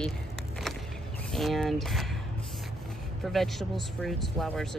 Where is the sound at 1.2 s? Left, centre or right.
Centre.